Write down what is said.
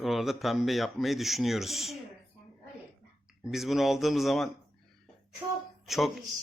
Orada pembe yapmayı düşünüyoruz. Düşünüyoruz yani öyle. Biz bunu aldığımız zaman Çok çok.